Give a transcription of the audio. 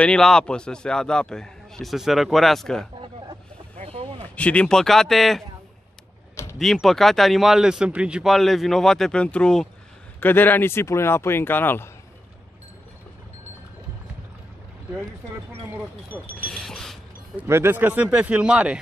Veni la apă să se adape și să se răcorească. Și din păcate animalele sunt principalele vinovate pentru căderea nisipului înapoi în canal. Eu zic să le punem un rotișor. Vedeți că sunt pe filmare.